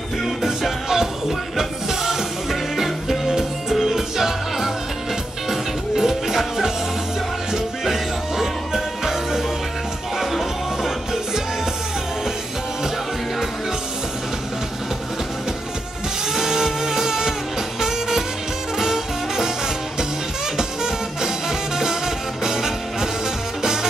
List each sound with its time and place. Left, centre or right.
0.4 s music: centre
16.3 s music: centre
20.5 s music: centre